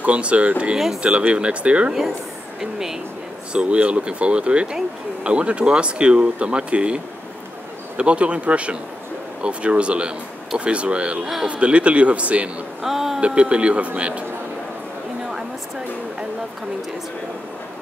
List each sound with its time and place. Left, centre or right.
0.0 s speech: right
2.6 s speech: centre
3.5 s speech: right
8.0 s speech: right
12.8 s a sound: centre
13.2 s speech: right